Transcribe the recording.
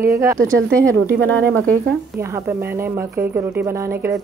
तो चलते हैं रोटी बनाने मकई का। यहाँ पे मैंने मकई की रोटी बनाने के लिए।